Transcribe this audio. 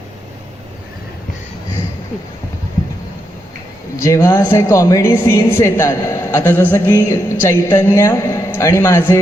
जेव्हा असे comedy scenes येतात, आता जसं की चैतन्य आणि माझे.